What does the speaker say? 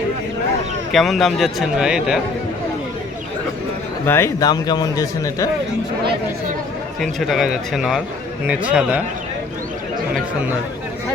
কেমন দাম যাচ্ছেন ভাই এটা? ভাই দাম কেমন যাচ্ছেন এটা? 300 টাকা যাচ্ছে নর, নেট সাদা, অনেক সুন্দর।